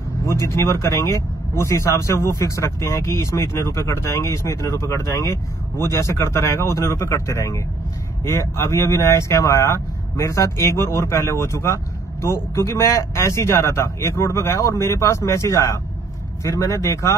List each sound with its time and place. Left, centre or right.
0.3 s speech: left